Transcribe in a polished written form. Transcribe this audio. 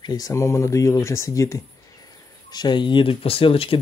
Вже й самому надоїло вже сидіти. Ще їдуть посилочки.